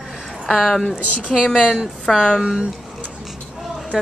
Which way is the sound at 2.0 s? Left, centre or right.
Centre.